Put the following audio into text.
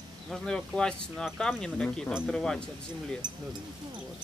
Можно ее класть на камни, на какие-то, отрывать от земли. Вот.